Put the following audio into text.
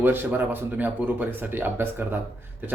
वर्षभरापासून तुम्ही या पूर्वपरीक्षेसाठी अभ्यास करतात. त्याच्या.